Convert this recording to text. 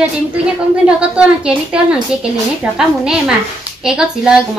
Thì tôi nhá con tôi đâu có tôi là chế đi tôi là chế cái liền này cho các muốn nè mà. Cái có gì lời của.